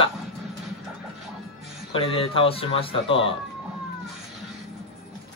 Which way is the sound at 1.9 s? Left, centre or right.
Centre.